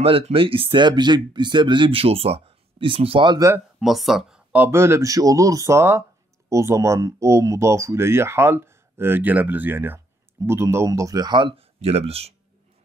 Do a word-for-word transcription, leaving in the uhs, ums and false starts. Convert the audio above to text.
Amel etmeyi isteyebilecek, isteyebilecek bir şey olsa. İsmi faal ve mastar. A, böyle bir şey olursa o zaman o mudaf ileyhi hal e, gelebilir yani. Bu durumda o mudaf ileyhi hal gelebilir.